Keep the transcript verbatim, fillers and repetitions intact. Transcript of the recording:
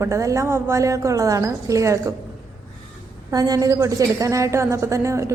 അതെല്ലാം വവ്വാലുകൾക്കുള്ളതാണ്, കിളികൾക്കും. അത് ഞാനിത് പൊട്ടിച്ചെടുക്കാനായിട്ട് വന്നപ്പോൾ തന്നെ ഒരു.